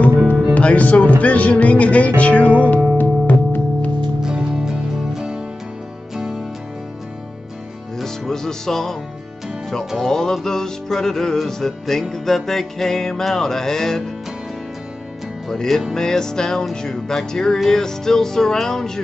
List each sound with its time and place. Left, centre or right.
0.6 s music: left
2.4 s music: right
3.0 s music: left
4.2 s music: centre
8.0 s music: centre
9.9 s music: centre
15.4 s music: centre